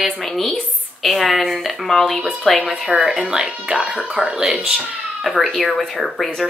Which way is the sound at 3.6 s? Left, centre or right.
Centre.